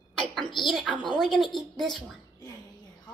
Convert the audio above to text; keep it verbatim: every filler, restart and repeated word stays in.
I, I'm eating. I'm only gonna eat this one. Yeah, yeah, yeah.